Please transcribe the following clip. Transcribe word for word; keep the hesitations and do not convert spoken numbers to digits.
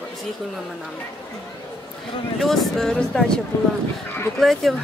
з їхніми іменами. Плюс роздача була буклетів.